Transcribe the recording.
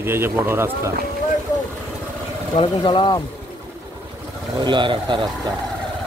এই যে বড় রাস্তা। ওয়ালাইকুম সালাম। অইলো আর একটা রাস্তা।